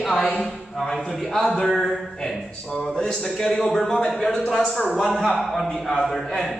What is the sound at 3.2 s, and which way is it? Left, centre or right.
Speech, centre.